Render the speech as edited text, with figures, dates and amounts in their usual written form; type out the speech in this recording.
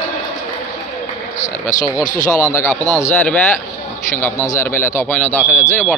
Zərbəsi uğursuz alanda qapıdan zərbə. Akşin qapıdan zərbə ilə top oyuna daxil edəcək.